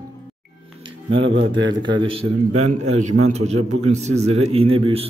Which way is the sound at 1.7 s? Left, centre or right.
Centre.